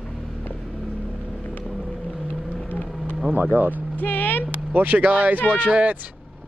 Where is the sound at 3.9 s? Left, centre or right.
Left.